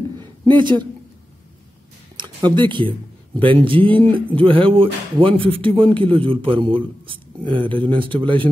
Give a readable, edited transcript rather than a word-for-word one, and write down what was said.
nature. अब देखिए, benzene जो है वो 151 kilo joule per mole resonance stabilization।